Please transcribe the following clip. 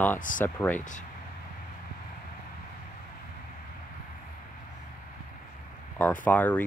Not separate our fiery